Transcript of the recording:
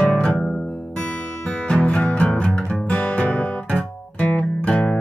(no speech)